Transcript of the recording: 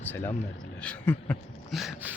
Selam verdiler.